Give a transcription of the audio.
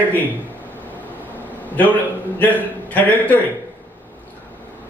ती जो जे ठरवतोय.